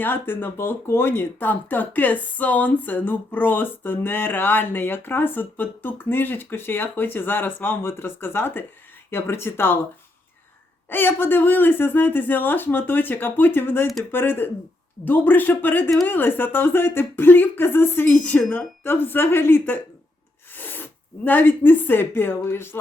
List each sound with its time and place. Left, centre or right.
0.0 s speech: left
10.8 s speech: left
21.2 s speech: left